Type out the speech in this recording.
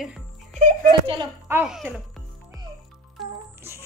तो चलो आओ चलो।